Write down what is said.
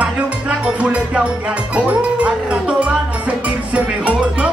Dale un trago fuleteado de alcohol, al rato van a sentirse mejor.